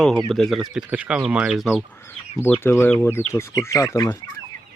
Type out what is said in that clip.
Довго буде зараз під качками, має знов бути виводи то з курчатами.